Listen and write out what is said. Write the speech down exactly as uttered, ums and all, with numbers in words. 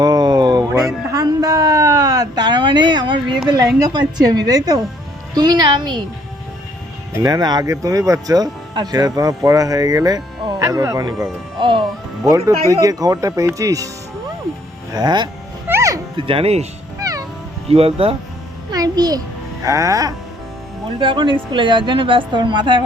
ও ওরে ধান্দা, তার মানে আমার বিয়েতে লেহেঙ্গা পাচ্ছি আমি, তাই তো? তুমি না, আমি। না না, আগে তুমি পাচ্ছ, আচ্ছা। সেটা তোমার পড়া হয়ে গেলে ও তারপর বনি পাবে। ও বল্টু, তুই কি খবরটা পেয়েছিস? হ্যাঁ, তুই জানিস কি বলতো? আমার বিয়ে। হ্যাঁ। বল্টু এখন স্কুলে যাওয়ার জন্য ব্যস্ত, ওর মাথায়।